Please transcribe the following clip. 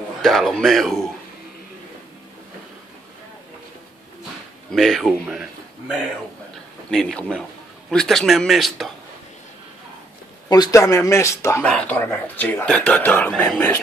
Täällä on mehu. Mehu, man. Mehu. Niin niinku mehu. Olis tässä meidän mesta? Olis tää meidän mesta? Mä tuonne tsiikaan. Tää taitaa olla meidän mesta.